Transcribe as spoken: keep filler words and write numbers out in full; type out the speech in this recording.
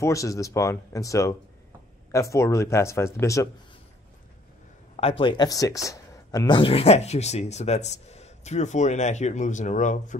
Forces this pawn, and so f four really pacifies the bishop. I play f six, another inaccuracy, so that's three or four inaccurate moves in a row for